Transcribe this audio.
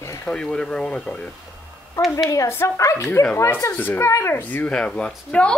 I call you whatever I want to call you. On video, so I can get more subscribers. You have lots to do.